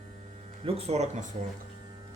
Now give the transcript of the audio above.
Люк 40 на 40.